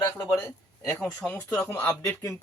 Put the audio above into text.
রাখলে পরে এরকম সমস্ত রকম আপডেট কিন্তু।